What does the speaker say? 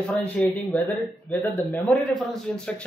Differentiating whether the memory referenced instruction.